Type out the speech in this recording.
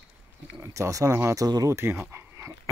早上的话走走路挺好。